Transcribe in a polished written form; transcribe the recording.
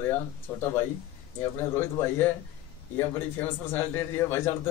छोटा भाई, ये अपने रोहित भाई है, ये बड़ी फेमस पर्सनालिटी है भाई, जानते।